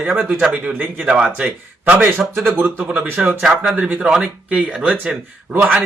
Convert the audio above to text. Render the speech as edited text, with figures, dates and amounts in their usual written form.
যাবে, দুইটা ভিডিও লিঙ্কই দেওয়া আছে। তবে সবচেয়ে গুরুত্বপূর্ণ বিষয় হচ্ছে আপনাদের ভিতরে অনেকেই রয়েছেন রুহানি।